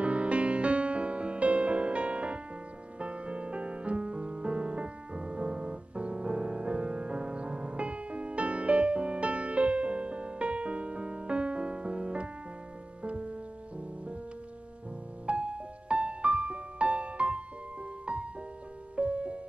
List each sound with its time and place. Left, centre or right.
0.0 s music: right
15.2 s music: right